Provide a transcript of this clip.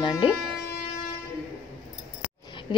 అండి. ఇది.